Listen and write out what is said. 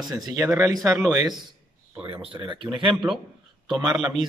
Sencilla de realizarlo es, podríamos tener aquí un ejemplo, tomar la misma